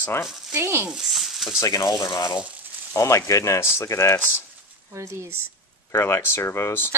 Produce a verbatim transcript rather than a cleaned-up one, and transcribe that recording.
Excellent. Thanks. Looks like an older model. Oh my goodness, look at this. What are these? Parallax servos.